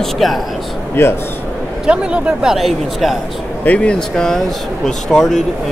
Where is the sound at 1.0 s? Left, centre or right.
Left.